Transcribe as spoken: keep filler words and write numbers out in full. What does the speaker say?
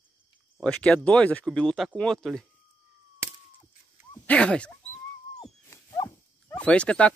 Acho que é dois, acho que o Bilu tá com outro ali. Pega, Faísca. Faísca tá